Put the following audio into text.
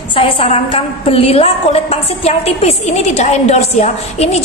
Saya sarankan belilah kulit pangsit yang tipis. Ini tidak endorse ya. Ini.